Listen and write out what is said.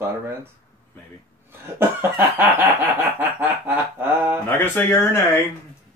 Spider-Mans? Maybe. I'm not going to say your name.